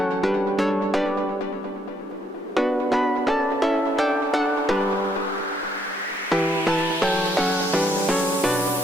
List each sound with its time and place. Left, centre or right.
0.0 s music: centre
2.6 s music: centre
6.3 s music: centre